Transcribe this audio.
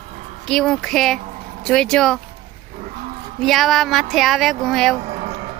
કેવું ખે જોઈજો, વ્યાવા માથે આવે ગું હેવ.